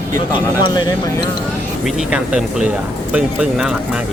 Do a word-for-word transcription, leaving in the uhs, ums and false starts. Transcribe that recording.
กินต่อแล้วนะ วันเลยได้ไหมอ่ะ วิธีการเติมเกลือ ปึ้งปึ้งน่ารักมาก.